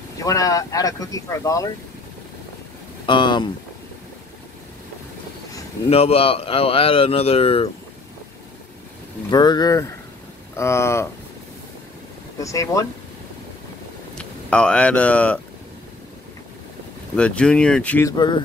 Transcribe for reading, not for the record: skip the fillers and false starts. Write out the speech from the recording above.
Do you want to add a cookie for $1? No, but I'll add another burger. The same one? I'll add the junior cheeseburger.